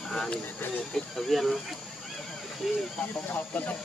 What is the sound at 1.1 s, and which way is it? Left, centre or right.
Speech, centre.